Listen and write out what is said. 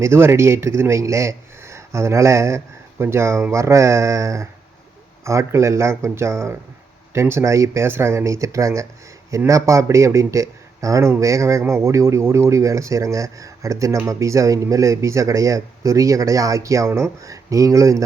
மெதுவாக ரெடி ஆகிட்டு இருக்குதுன்னு வைங்களேன். அதனால் கொஞ்சம் வர்ற ஆட்கள் எல்லாம் கொஞ்சம் டென்ஷன் ஆகி பேசுகிறாங்க, என்னை திட்டுறாங்க, என்னப்பா அப்படி அப்படின்ட்டு. நானும் வேக வேகமாக ஓடி ஓடி ஓடி ஓடி வேலை செய்கிறேங்க. அடுத்து நம்ம பீஸாவை இனிமேல் பீஸா கடையை பெரிய கடையாக ஆக்கி ஆகணும். நீங்களும் இந்த.